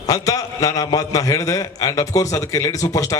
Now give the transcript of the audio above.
ಅಂತ ನಾನು ಆ ಮಾತನ್ನ ಹೇಳಿದೆ. And of course ಅದಕ್ಕೆ ಲೇಡಿ ಸೂಪರ್ ಸ್ಟಾರ್.